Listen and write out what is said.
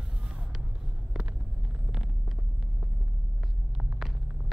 (no speech)